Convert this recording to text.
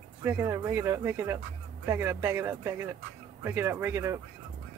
Back it up, back it up, back it up, back it up, back it up, back it up, back it up, back it up.